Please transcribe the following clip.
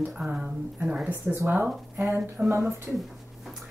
An artist as well, and a mom of two.